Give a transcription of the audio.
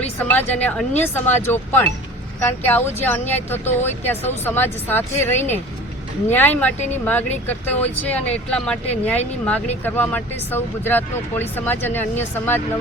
સમાજ અને અન્ય સમાજો પણ, કારણ કે આવો જ્યાં અન્યાય થતો હોય ત્યાં સૌ સમાજ સાથે રહીને ન્યાય માટેની માગણી કરતો હોય છે અને એટલા માટે ન્યાયની માગણી કરવા માટે સૌ ગુજરાતનો કોળી સમાજ અને અન્ય સમાજ.